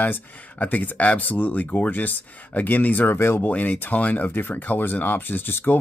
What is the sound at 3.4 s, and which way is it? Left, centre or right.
Speech, left.